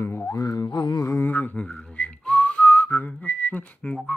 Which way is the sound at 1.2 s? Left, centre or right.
Left.